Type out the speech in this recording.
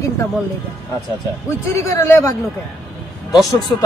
কিনতাম বললে। আচ্ছা আচ্ছা, ওই চুরি করে লয়ে ভাগলো কে? দর্শক শ্রোতা।